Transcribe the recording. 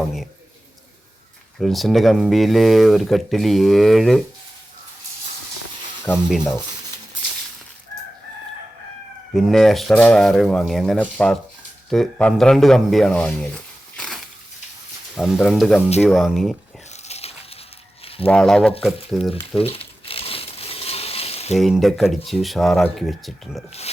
വാങ്ങിയത്. പ്രിൻസിന്റെ കമ്പിയിൽ ഒരു കെട്ടിൽ 7 കമ്പി ഉണ്ടാവും. പിന്നെ എക്സ്ട്രാ വേറെയും വാങ്ങി. അങ്ങനെ 10-12 കമ്പിയാണ് വാങ്ങിയത്. 12 കമ്പി വാങ്ങി വളവൊക്കെ തീർത്ത് പെയിന്റൊക്കെ അടിച്ച് ഉഷാറാക്കി വെച്ചിട്ടുണ്ട്.